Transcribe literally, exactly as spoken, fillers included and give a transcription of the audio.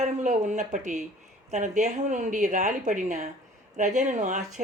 ఉన్నప్పటి తన దేహం నుండి రాలిపడిన రజనను ఆశ్చర్య.